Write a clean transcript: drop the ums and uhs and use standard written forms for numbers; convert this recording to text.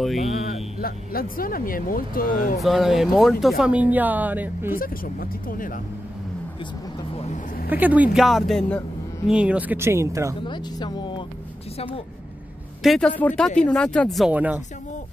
Ma la zona mi è molto. La zona è molto familiare. Cos'è che c'è un matitone là? Che spunta fuori? Cos'è? Perché Druid Garden? Nigros, che c'entra? Secondo me ci siamo teletrasportati in un'altra zona. Ci siamo.